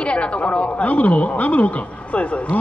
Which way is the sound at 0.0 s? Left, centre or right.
Left.